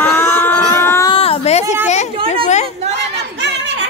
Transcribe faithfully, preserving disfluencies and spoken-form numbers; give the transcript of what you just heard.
Ah, ¿ves y qué? ¿Qué fue?